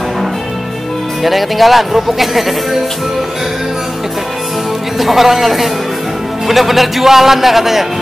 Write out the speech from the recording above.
Jangan ada yang ketinggalan kerupuknya. Itu orang katanya bener-bener jualan dah katanya.